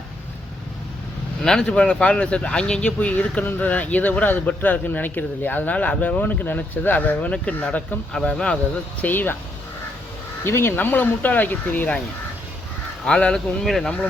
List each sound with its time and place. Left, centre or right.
1.5 s speech: centre
9.0 s speech: left
10.4 s speech: left
13.1 s speech: centre
13.8 s speech: left